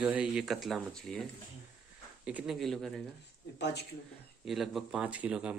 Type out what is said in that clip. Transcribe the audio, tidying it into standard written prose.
जो है ये कतला मछली है। ये कितने किलो का रहेगा? ये 5 किलो का। ये लगभग 5 किलो का।